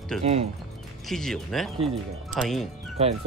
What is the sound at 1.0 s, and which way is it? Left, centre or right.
Speech, centre.